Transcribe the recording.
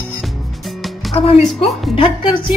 अब हम इसको ढककर।